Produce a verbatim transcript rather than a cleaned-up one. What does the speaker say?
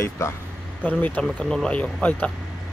Ahí está. Permítame que no lo hallo. Ahí está.